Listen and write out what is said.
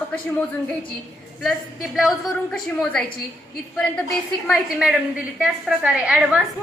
कशी मोजून घ्यायची, प्लस ती ब्लाऊजवरून कशी मोजायची, इथपर्यंत बेसिक माहिती मॅडमने दिली. त्याच प्रकारे ॲडव्हान्स.